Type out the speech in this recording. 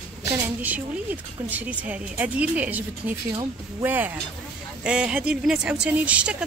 كان عندي شي وليد كنت شريتها ليه، هذه اللي عجبتني فيهم واعرة. هذه البنات عاوتاني الشتا.